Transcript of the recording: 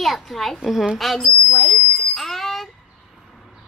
Outside and wait and.